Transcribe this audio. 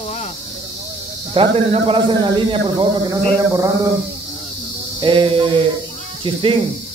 Traten de no pararse en la línea, por favor, para que no se vayan borrando. Chistín.